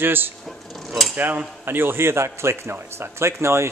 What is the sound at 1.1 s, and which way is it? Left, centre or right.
Cutlery, right.